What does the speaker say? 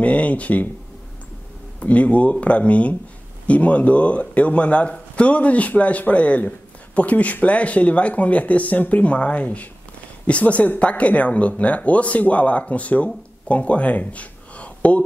Ligou para mim e mandou eu mandar tudo de splash para ele. Porque o splash ele vai converter sempre mais. E se você está querendo, né, ou se igualar com o seu concorrente, ou